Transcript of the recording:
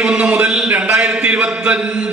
മുതൽ 2025.